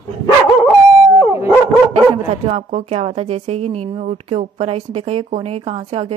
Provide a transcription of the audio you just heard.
मैं बताती हूँ आपको क्या हुआ था। जैसे ही नींद में उठ के ऊपर आई, इसने देखा ये कौन है, ये कहाँ से आ गया।